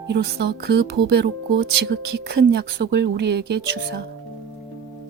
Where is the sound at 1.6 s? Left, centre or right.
Right.